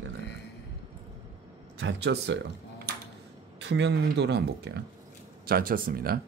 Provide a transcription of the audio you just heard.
잘 쪘어요. 투명도를 한번 볼게요. 잘 쪘습니다.